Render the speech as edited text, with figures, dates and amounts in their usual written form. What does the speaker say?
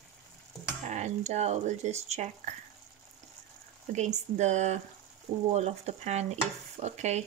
And we'll just check against the wall of the pan if okay.